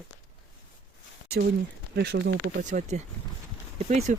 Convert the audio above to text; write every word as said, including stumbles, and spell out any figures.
Сьогодні прийшов знову попрацювати теплицю.